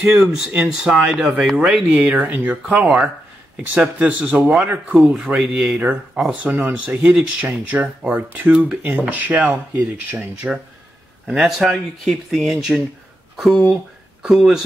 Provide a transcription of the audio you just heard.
Tubes inside of a radiator in your car, except this is a water-cooled radiator, also known as a heat exchanger or tube-in-shell heat exchanger. And that's how you keep the engine cool. Cool as